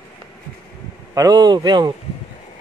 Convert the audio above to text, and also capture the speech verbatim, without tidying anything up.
Alo, bây giờ.